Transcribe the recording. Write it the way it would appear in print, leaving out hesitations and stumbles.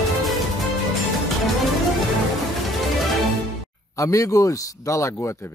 Amigos da Lagoa TV.